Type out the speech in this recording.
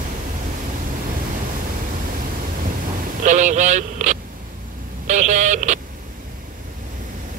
Alongside. Alongside.